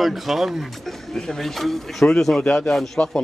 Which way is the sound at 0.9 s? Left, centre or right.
Centre.